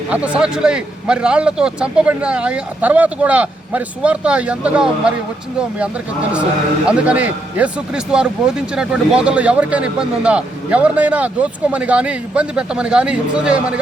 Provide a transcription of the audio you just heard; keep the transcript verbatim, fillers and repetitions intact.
హతసాక్షులై మరి రాళ్లతో చంపబడిన ఆ- తర్వాత కూడా మరి సువార్త ఎంతగా మరి వచ్చిందో మీ అందరికీ తెలుసు. అందుకని యేసుక్రీస్తు వారు బోధించినటువంటి బోధనలో ఎవరికైనా ఇబ్బంది ఉందా? ఎవరినైనా దోచుకోమని కానీ, ఇబ్బంది పెట్టమని కానీ, హింస చేయమని.